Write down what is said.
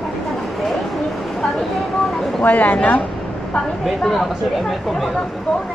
Wala na? Bento na lang kasi ito meron.